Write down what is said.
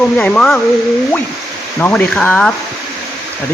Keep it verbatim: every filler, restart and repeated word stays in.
มใหญ่มากโอ้ยน้องสวัสดีครับ